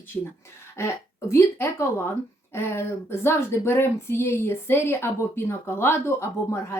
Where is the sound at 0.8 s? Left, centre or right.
Left.